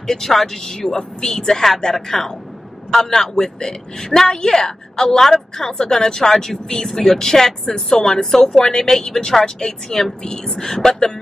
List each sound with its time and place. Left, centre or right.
0.0 s speech: centre
0.3 s a woman's voice: centre
0.6 s a woman's voice: centre